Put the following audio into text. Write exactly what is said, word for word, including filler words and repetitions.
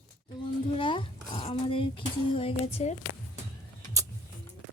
তো বন্ধুরা, আমাদের খিচুড়ি হয়ে গেছে।